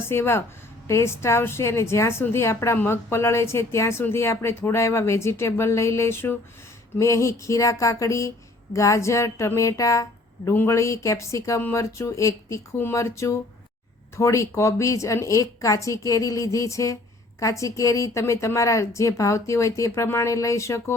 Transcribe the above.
એવા ટેસ્ટ આવશે. અને જ્યાં સુધી આપણા મગ પલળે છે ત્યાં સુધી આપણે થોડા એવા વેજીટેબલ લઈ લઈશું. મેં અહીં ખીરા કાકડી, ગાજર, ટમેટાં, ડુંગળી, કેપ્સિકમ મરચું, એક તીખું મરચું, થોડી કોબીજ અને એક કાચી કેરી લીધી છે. કાચી કેરી તમે તમારા જે ભાવતી હોય તે પ્રમાણે લઈ શકો.